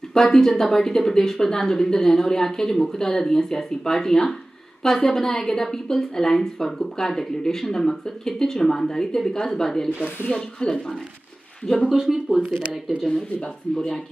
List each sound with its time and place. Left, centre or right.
0.1 s a woman's voice: centre
10.6 s speech: left
11.9 s speech: centre
13.1 s a woman's voice: centre